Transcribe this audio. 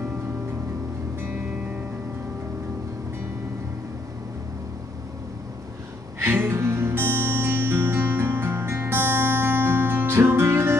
Hey, tell me.